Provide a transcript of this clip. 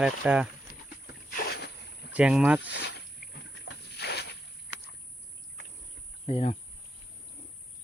একটা চ্যাং মাছ। এই নাও।